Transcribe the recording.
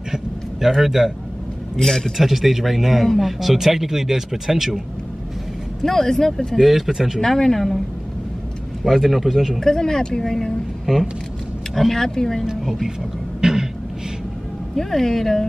Y'all heard that? We're not at the touching stage right now. Oh my God. So technically, there's potential. No, it's no potential. There is potential. Not right now, no. Why is there no potential? Because I'm happy right now. Huh? I'm happy right now. I hope you fuck up. You're a hater.